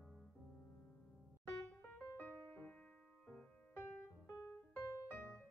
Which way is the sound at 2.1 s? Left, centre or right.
Left.